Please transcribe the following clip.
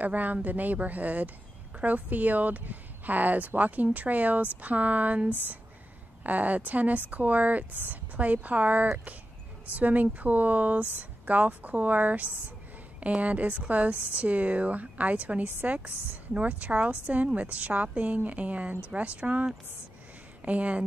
Around the neighborhood, Crowfield has walking trails, ponds, tennis courts, play park, swimming pools, golf course, and is close to I-26 North Charleston with shopping and restaurants, and